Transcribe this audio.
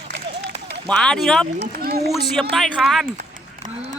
มาดิครับอู้เสียบใต้คาน